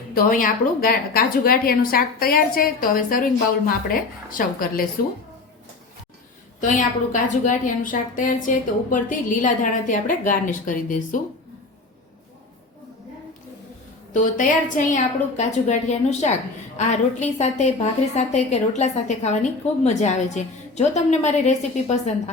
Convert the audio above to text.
તો અહીંયા આપણું કાજુ ગાંઠિયાનું શાક તૈયાર છે. તો હવે સર્વિંગ બાઉલમાં આપણે સર્વ કરી લેશું. તો અહીંયા આપણું કાજુ ગાંઠિયાનું શાક તૈયાર છે. તો ઉપરથી લીલા ધાણાથી આપણે ગાર્નિશ કરી દઈશું. તો તૈયાર છે અહીંયા આપણું કાજુ ગાંઠિયાનું શાક. આ રોટલી સાથે, ભાખરી સાથે કે રોટલા સાથે ખાવાની ખૂબ મજા આવે છે. જો તમને મારી રેસીપી પસંદ